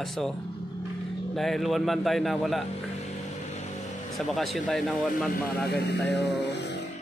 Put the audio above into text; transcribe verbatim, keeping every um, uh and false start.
So, dahil one month tayo na wala. Sa bakasyon tayo ng one month, mga alaga, hindi tayo.